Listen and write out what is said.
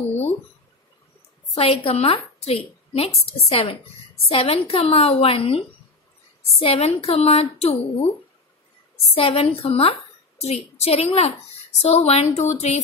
5, 3. Next 7, 7, 1, 7, 2, 7, 3. சரிங்களா? So 1 2 3.